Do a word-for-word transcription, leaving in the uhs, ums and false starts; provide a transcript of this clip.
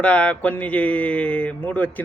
కొన్ని మూడు వచ్చిన.